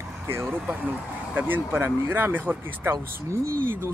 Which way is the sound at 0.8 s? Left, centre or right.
Right.